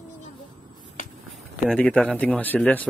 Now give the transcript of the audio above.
Okey, nanti kita akan tengok hasil dia.